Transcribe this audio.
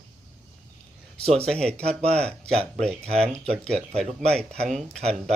ส่วนสาเหตุคาดว่าจากเบรกค้างจนเกิดไฟลุกไหม้ทั้งคัน